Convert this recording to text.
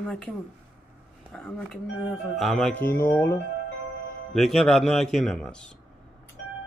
Amakim. Amakimni o'g'li. Amakingni o'g'li, lekin родной akang emas.